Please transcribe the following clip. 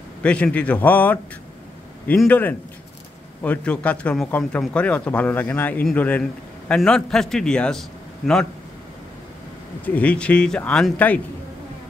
Patient is hot, indolent, ও একটু কাজকর্ম কম Tom করে, অত ভালো লাগে না, indolent and not fastidious, not he is untidy.